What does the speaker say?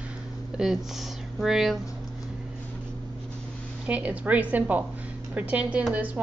It's real. Okay, it's very simple. Pretending this